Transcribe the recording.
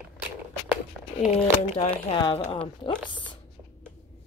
And I have, oops.